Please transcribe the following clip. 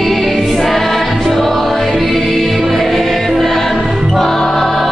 Peace and joy be with them.